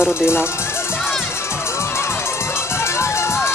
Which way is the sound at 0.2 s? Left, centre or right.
Left.